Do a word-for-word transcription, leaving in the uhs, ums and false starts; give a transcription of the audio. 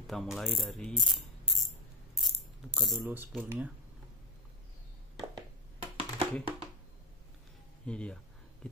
Kita mulai dari buka dulu spoolnya. Oke, ini dia.